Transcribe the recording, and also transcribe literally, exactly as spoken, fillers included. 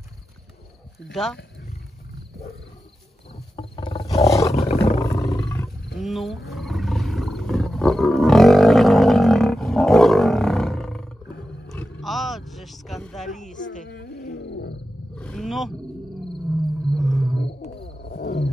Да. Ну. Адже ж скандалісти. Ну.